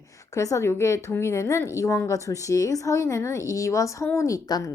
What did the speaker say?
그래서 요게 동인에는 이황과 조식, 서인에는 이이와 성혼이 있다는.